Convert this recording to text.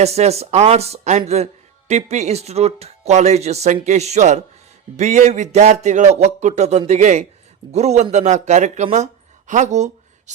SS Arts and TP Institute College, Sankeshwar BA ವಿದ್ಯಾರ್ಥಿಗಳ ಒಕ್ಕೂಟದೊಂದಿಗೆ ಗುರುವಂದನಾ ಕಾರ್ಯಕ್ರಮ ಹಾಗೂ.